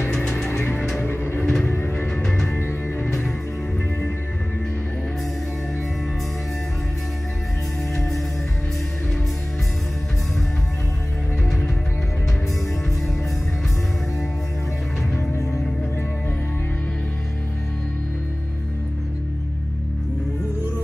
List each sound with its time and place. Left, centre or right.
0.5 s music: left
1.4 s music: centre
1.7 s music: left
3.1 s music: centre
7.9 s music: centre
15.1 s music: left